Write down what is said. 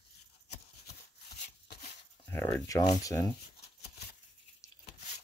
Howard Johnson.